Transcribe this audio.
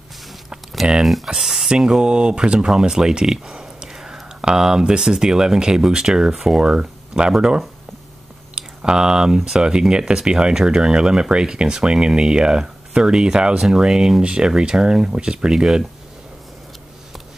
And a single Prism Promise Laeti. This is the 11k booster for Labrador. So if you can get this behind her during her limit break, you can swing in the 30,000 range every turn, which is pretty good.